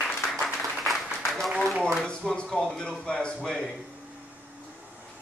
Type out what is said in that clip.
I got one more. This one's called The Middle Class Way.